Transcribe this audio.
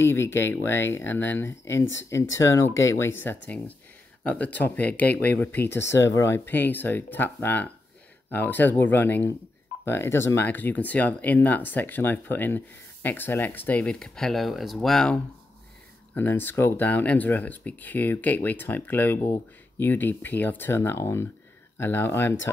DV gateway, and then internal gateway settings. At the top here, gateway repeater server IP, so tap that. It says we're running, but it doesn't matter because you can see I've in that section I've put in XLX David Capello as well. And then scroll down, M0FXBQ, gateway type global, UDP, I've turned that on. Allow, I haven't touched